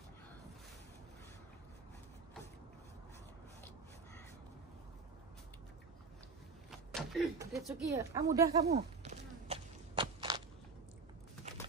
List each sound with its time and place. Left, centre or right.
6.7 s speech: centre
8.6 s walk: centre